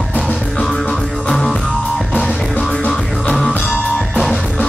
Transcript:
(no speech)